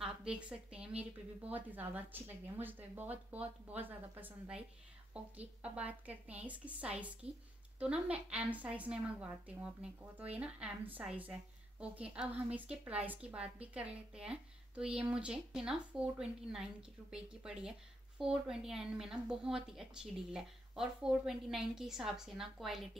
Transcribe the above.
आप देख सकते हैं मेरे पे भी बहुत ही ज़्यादा अच्छी लग रही है, मुझे तो बहुत बहुत बहुत ज़्यादा पसंद आई। ओके, अब बात करते हैं इसकी साइज़ की। तो ना मैं एम साइज़ में मंगवाती हूँ अपने को, तो ये ना एम साइज़ है। ओके, अब हम इसके प्राइस की बात भी कर लेते हैं। तो ये मुझे ना 429 की रुपये की पड़ी है। 429 में ना बहुत ही अच्छी डील है और 429 के हिसाब से ना क्वालिटी।